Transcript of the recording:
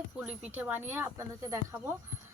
পুলি পিঠে বানিয়ে আপনাদেরকে দেখাবো।